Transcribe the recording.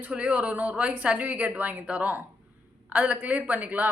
சொல்லி ஒரு 100 ரூவாய்க்கு சர்டிஃபிகேட் வாங்கி தரோம், அதில் கிளியர் பண்ணிக்கலாம்.